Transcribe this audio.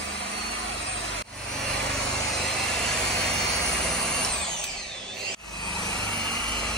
(no speech)